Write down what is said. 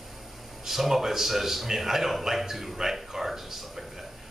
Some of it says, I mean, I don't like to write cards and stuff like that.